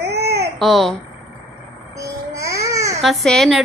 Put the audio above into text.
Oh. Kasi.